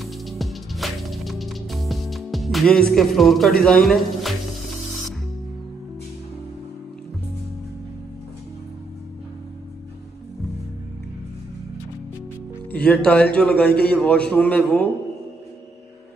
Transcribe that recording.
ये इसके फ्लोर का डिज़ाइन है। ये टाइल जो लगाई गई है वॉशरूम में वो।